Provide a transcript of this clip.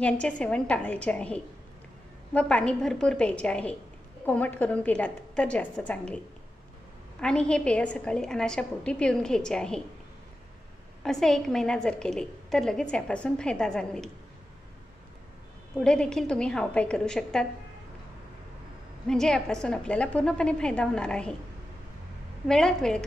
यांचे सेवन टाळायचे आहे व पाणी भरपूर प्यायचे आहे. कोमट करून पिलात तर जास्त चांगले. आणि हे पेय सकाळी अनाशापोटी पिऊन घ्यायचे आहे. असे एक महिना जर केले तर लगेच यापासून फायदा जाणवेल. पुढे देखील तुम्ही हा उपाय करू शकतात, म्हणजे यापासून आपल्याला पूर्णपणे फायदा होणार आहे. वेळात वेळ.